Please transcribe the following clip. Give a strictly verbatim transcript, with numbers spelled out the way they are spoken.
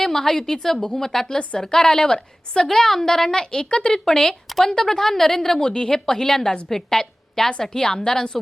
महायुतीचं बहुमतातलं सरकार आल्यावर सगळ्या आमदारांना एकत्रितपणे पंतप्रधान नरेंद्र मोदी हे पहिल्यांदाच भेटतायत. त्यासाठी आमदारांसोबत.